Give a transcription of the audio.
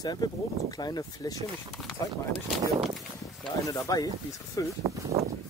Sampleproben, so kleine Fläschchen. Ich zeig mal eine, ich habe hier ja eine dabei, die ist gefüllt.